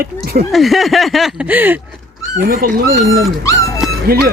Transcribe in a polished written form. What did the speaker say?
Yemek oldu mu yenilemiyor. Geliyor.